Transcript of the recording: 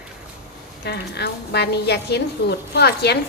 ค่ะ เอาบาดนี้อยากเห็นสูตร พ่อเขียน